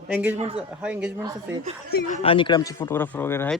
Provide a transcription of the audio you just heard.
Engagement, हा एंगेजमेंटच आहे. आणि इकडे आमचे फोटोग्राफर वगैरे आहेत.